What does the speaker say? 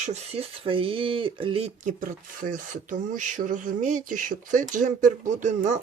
Всі свої літні процеси, тому що розумієте, що цей джемпер буде на